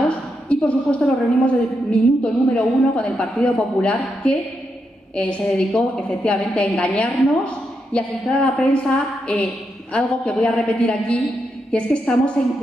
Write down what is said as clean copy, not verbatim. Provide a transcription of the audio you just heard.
Y, por supuesto, nos reunimos desde el minuto número uno con el Partido Popular, que se dedicó efectivamente a engañarnos y a filtrar a la prensa algo que voy a repetir aquí, que es que estamos en